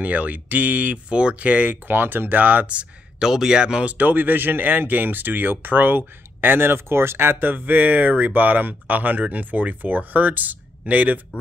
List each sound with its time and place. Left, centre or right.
0.0 s speech: right
3.2 s speech: centre
4.0 s speech: right